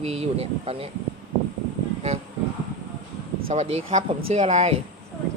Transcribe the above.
วีอยู่เนี่ยตอนนี้ อ่ะ สวัสดีครับ ผมชื่ออะไร สวัสดี